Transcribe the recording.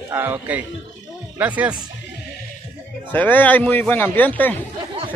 Ah, ok. Gracias. Se ve, hay muy buen ambiente.